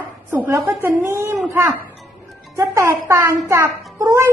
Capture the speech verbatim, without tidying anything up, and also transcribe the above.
สุกแล้วก็จะนิ่มค่ะ จะแตกต่างจากกล้วย